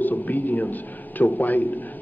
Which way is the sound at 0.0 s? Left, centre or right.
Left.